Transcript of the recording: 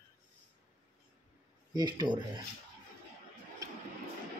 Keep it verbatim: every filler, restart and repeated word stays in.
ये स्टोर है।